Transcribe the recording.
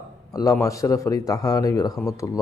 Allama Ashraf Ali தஹானவி Rahmatullah.